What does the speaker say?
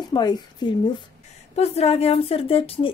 Moich filmów. Pozdrawiam serdecznie.